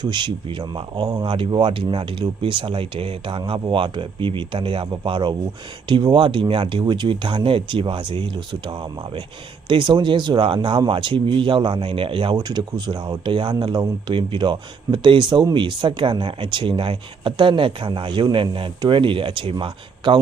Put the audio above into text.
ရှိပြီးတော့မှအော်ငါဒီဘဝဒီမြဒီလိုပေးဆက်လိုက်တယ်ဒါငါဘဝအတွက်ပြီးပြီတန်တရားမပါတော့ဘူးဒီဘဝဒီမြဒီဝဋ်ကြွေးဒါနဲ့ကျေပါစေလို့ဆုတောင်းရမှာပဲ။သေဆုံးခြင်းဆိုတာအနားမှာအချိန်မီရောက်လာနိုင်တဲ့အရာဝတ္ထုတစ်ခုဆိုတာကိုတရားနှလုံးသွင်းပြီးတော့မသေဆုံးမီစက္ကန့်တိုင်းအချိန်တိုင်းအသက်နဲ့ခန္ဓာရုပ်နဲ့နာမ်တွဲနေတဲ့အချိန်မှာကောင်း။